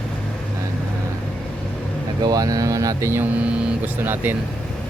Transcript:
Ayan, nagawa na naman natin yung gusto natin.